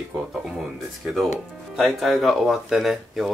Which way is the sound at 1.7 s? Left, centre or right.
Centre.